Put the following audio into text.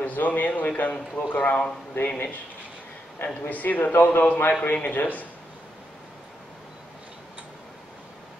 We zoom in, we can look around the image, and we see that all those microimages